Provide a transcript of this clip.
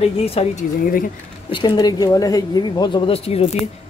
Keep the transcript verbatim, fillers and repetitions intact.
यही सारी चीज़ें। ये देखें इसके अंदर एक ये वाला है, ये भी बहुत ज़बरदस्त चीज़ होती है।